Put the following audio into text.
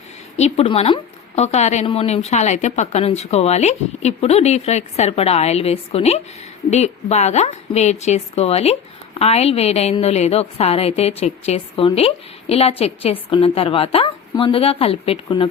ఇప్పుడు మనం ఒక 2-3 నిమిషాలు అయితే పక్కన ఉంచుకోవాలి. ఇప్పుడు డీప్ ఫ్రైకి సరిపడా ఆయిల్ వేసుకుని బాగా వేడి చేసుకోవాలి. ఆయిల్ వేడైందో లేదో ఒకసారి అయితే చెక్ చేసుకోండి. ఇలా చెక్ చేసుకున్న తర్వాత ముందుగా కలిపి పెట్టుకున్న